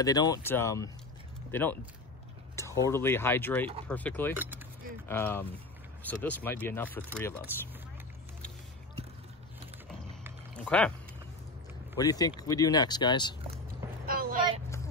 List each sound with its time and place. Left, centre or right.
0.0 s speech: centre
9.8 s rowboat: centre
12.0 s speech: centre
14.0 s a sound: right